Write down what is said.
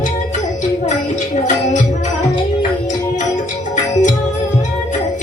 नाचती वैष्णव भाई रे. नाचती.